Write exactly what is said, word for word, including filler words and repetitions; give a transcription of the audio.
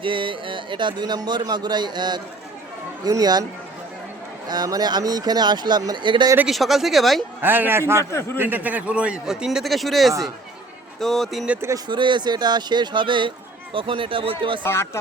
যে আহ, এটা দুই নম্বর মাগুরাই আহ, ইউনিয়ন। আহ, মানে আমি এখানে আসলাম, মানে এটা এটা কি সকাল থেকে ভাই? হ্যাঁ, তিনটে থেকে শুরু হয়েছে। ও, তিনটে থেকে শুরু হয়েছে। তো তিনটে থেকে শুরু হয়েছে, এটা শেষ হবে কখন এটা বলতে পারছি? আটটা।